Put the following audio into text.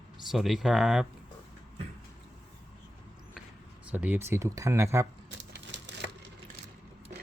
สวัสดีครับ สวัสดี FC ทุกท่านนะครับ